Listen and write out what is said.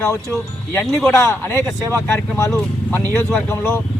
కావచ్చు, ఇవన్నీ కూడా అనేక సేవా కార్యక్రమాలు మన నియోజకవర్గంలో.